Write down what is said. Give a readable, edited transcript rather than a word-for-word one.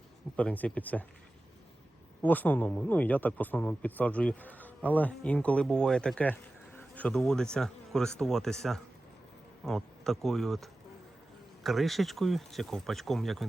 В принципі, це в основному. Ну і я так в основному підсаджую. Але інколи буває таке, що доводиться користуватися от такою от кришечкою чи ковпачком, як він.